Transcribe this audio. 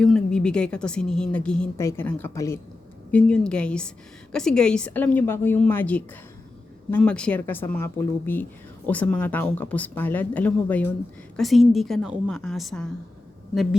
Yung nagbibigay ka tapos naghihintay ka ng kapalit. Yun yun, guys. Kasi guys, alam niyo ba kung yung magic ng mag-share ka sa mga pulubi o sa mga taong kapuspalad? Alam mo ba yun? Kasi hindi ka na umaasa na.